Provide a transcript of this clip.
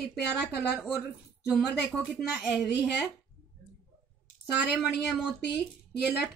प्यारा कलर और झूमर देखो कितना हैवी है। सारे मणिया मोती ये लट।